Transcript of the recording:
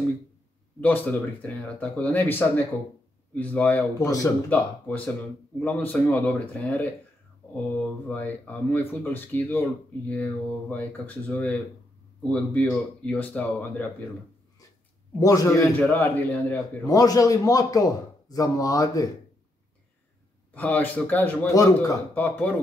I dosta dobrih trenera, tako da ne bi sad nekog izdvajao. Posebno. Da, posebno. Uglavnom sam imao dobre trenere, ovaj, a moj fudbalski idol je, ovaj, kako se zove, uvek bio i ostao Andrea Pirlo. Steven Gerrard ili Andrea Pirlo. Može li moto za mlade? Pa što kaže moj Poruka. Moto, pa poruka.